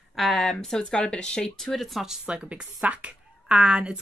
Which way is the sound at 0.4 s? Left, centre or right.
Centre.